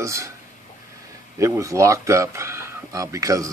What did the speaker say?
It was locked up because